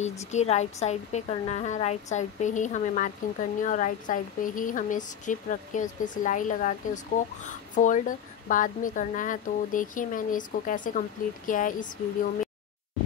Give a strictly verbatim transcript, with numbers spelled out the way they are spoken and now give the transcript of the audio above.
के right side पे करना है। राइट साइड पे ही हमें मार्किंग करनी है और राइट साइड पे ही हमें स्ट्रिप रख के उस पर सिलाई लगा के उसको फोल्ड बाद में करना है। तो देखिए मैंने इसको कैसे कंप्लीट किया है इस वीडियो में।